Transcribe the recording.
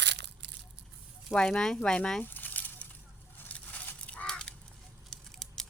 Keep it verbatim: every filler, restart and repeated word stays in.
ไหวไหมไหวไหม